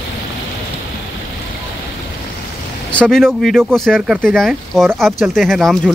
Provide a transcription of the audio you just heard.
सभी लोग वीडियो को शेयर करते जाएं। और अब चलते हैं राम झूला।